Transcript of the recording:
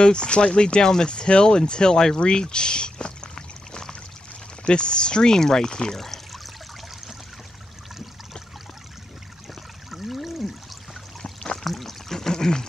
Go slightly down this hill until I reach this stream right here.